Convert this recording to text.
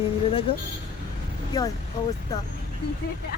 নিল। দেখো কি অবস্থা।